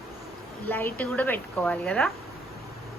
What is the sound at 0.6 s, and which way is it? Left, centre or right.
A woman's voice, centre.